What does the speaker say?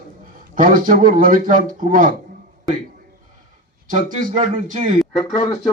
Constable Ravikanth Kumar. Chhattisgarh నుంచి head constable.